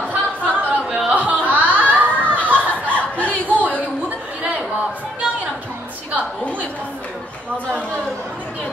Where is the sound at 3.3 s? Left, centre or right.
Right.